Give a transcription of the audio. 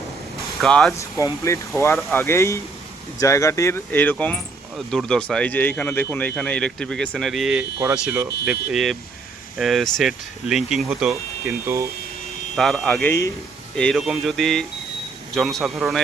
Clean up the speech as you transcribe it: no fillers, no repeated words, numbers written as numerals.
কাজ কমপ্লিট হওয়ার আগেই জায়গাটির এইরকম দুর্দশা। এই যে এইখানে দেখুন, এইখানে ইলেকট্রিফিকেশনের ইয়ে করা ছিল, সেট লিঙ্কিং হতো, কিন্তু তার আগেই এইরকম যদি জনসাধারণের।